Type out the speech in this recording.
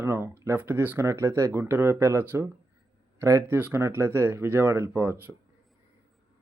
Left తీసుకున్నట్లయితే గుంటూరు వైపు వెళ్ళచ్చు, రైట్ తీసుకున్నట్లయితే విజయవాడ వెళ్ళిపోవచ్చు.